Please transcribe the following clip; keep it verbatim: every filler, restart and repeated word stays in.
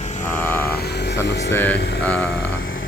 Ah, San Jose ah,